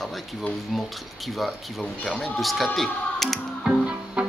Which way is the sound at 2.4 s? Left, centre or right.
Centre.